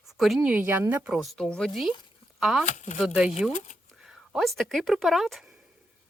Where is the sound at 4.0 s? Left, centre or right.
Centre.